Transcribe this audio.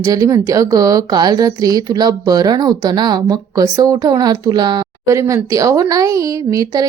अंजली म्हणते, अगं काल रात्री तुला बरं नव्हतं ना, मग कसं उठवणार तुला? ईश्वरी म्हणते, अहो नाही, मी तर.